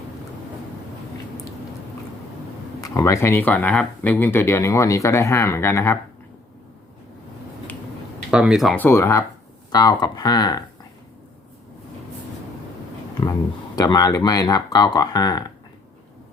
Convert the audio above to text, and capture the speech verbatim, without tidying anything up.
เอาไว้แค่นี้ก่อนนะครับ เลขวิ่งตัวเดียวในงวดนี้ก็ได้ห้าเหมือนกันนะครับ ก็มีสองสูตรนะครับเก้ากับห้า มันจะมาหรือไม่นะครับเก้ากับห้า